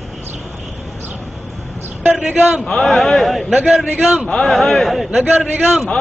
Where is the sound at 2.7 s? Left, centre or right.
Centre.